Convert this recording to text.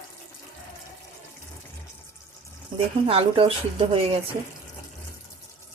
দেখুন আলুটাও সিদ্ধ হয়ে গেছে।